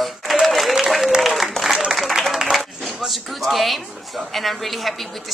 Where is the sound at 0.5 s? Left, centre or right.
Centre.